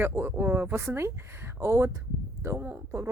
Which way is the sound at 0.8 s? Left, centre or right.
Right.